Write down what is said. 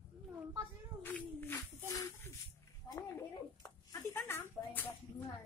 Lompat lu. Ati tanam.